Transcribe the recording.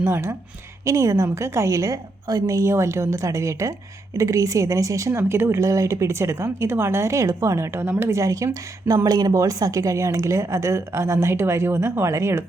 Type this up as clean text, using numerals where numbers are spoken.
എന്നാണ്. ഇനി ഇത് നമുക്ക് കയ്യിൽ നെയ്യോ വല്ലതും ഒന്ന് തടവിയിട്ട് ഇത് ഗ്രീസ് ചെയ്തതിന് ശേഷം നമുക്കിത് ഉരുളകളായിട്ട് പിടിച്ചെടുക്കാം. ഇത് വളരെ എളുപ്പമാണ് കേട്ടോ. നമ്മൾ വിചാരിക്കും നമ്മളിങ്ങനെ ബോൾസ് ആക്കി കഴിയുകയാണെങ്കിൽ അത് നന്നായിട്ട് വരുമെന്ന്. വളരെ എളുപ്പം.